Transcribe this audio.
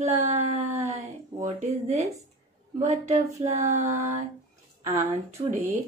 What is this? Butterfly. And today